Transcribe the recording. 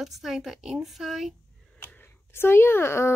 Looks like the inside. So yeah,